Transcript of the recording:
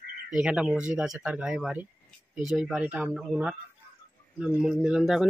এইখানটা মসজিদ আছে, তার গায়ে বাড়ি। এই যে ওই বাড়িটা ওনার। মিলনদা এখন।